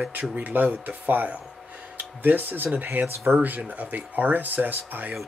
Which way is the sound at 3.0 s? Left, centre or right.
Right.